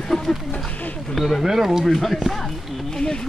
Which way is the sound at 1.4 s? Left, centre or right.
Centre.